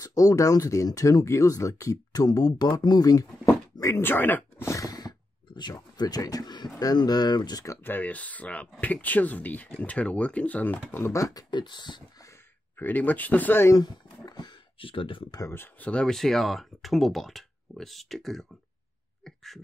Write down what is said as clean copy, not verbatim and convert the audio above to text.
It's all down to the internal gears that keep TumbleBot moving. Made in China! For sure, for a change. And we've just got various pictures of the internal workings, and on the back it's pretty much the same. Just got a different pose. So there we see our TumbleBot with stickers on. Excellent.